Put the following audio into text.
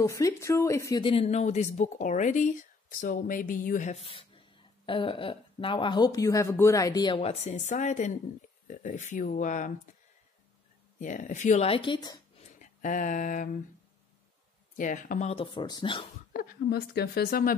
Flip through if you didn't know this book already. So maybe you have, now I hope you have a good idea what's inside, and if you, yeah, if you like it. Yeah, I'm out of words now. I must confess, I'm a